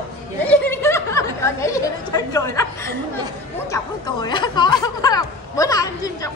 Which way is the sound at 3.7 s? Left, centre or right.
Centre.